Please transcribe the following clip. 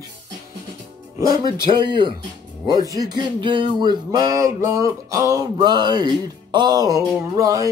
Let me tell you what you can do with my love. All right, all right.